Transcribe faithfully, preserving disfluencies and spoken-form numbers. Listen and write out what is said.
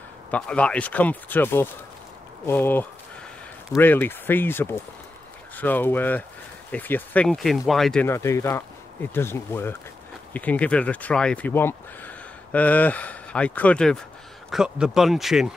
that that is comfortable or really feasible. So uh, if you're thinking, why didn't I do that? It doesn't work. You can give it a try if you want. Uh, I could have cut the bunching.